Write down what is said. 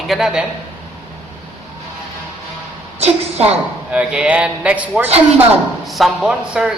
Pakinggan natin. 책상. Okay, and next word. 3번. Sambon, sir.